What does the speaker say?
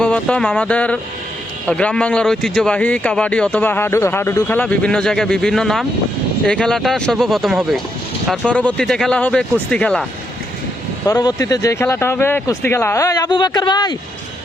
সর্বপ্রথম আমাদের গ্রাম বাংলার ঐতিহ্যবাহী কাবাডি অথবা হাডুডু খেলা, বিভিন্ন জায়গায় বিভিন্ন নাম, এই খেলাটা সর্বপ্রথম হবে। আর পরবর্তীতে খেলা হবে কুস্তি খেলা। পরবর্তীতে যে খেলাটা হবে কুস্তি খেলা। এই আবু বাক্কর ভাই,